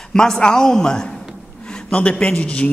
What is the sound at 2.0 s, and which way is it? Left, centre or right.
Speech, left.